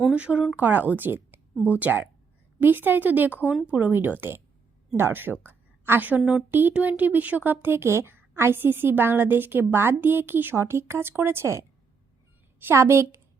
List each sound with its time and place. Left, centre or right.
0.1 s a woman's voice: centre; by 11.6 s right
12.7 s a woman's voice: right